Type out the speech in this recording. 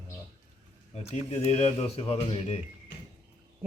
টিপ দিয়ে যেটা ধরছে প্রথমে এডে।